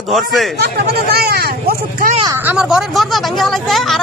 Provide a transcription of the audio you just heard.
ধরছে। 10টা বাজে যায় ওষুধ খায়া আমার ঘরের দরজা ভেঙে হালাইছে আর।